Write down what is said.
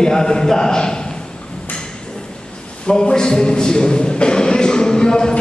Dei Taci. Con questa edizione il Vesuvio.